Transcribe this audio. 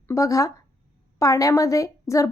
बघा, पाण्यामध्ये जर